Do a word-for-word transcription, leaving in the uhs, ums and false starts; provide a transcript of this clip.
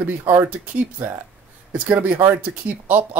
be hard to keep that. It's gonna be hard to keep up.